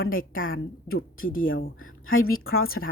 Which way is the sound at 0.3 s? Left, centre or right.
Left.